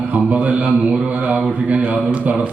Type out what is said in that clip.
50 അല്ല 100 വരെ ആഘോഷിക്കാൻ യാതൊരു തടസ്സം.